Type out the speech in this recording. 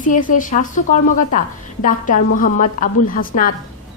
BCS এর স্বাস্থ্য কর্মকর্তা ডাক্তার মোহাম্মদ আবুল হাসনাত।